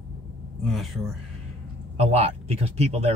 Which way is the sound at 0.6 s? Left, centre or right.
Centre.